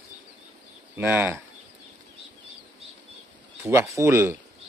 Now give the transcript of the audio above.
Nah, buah full.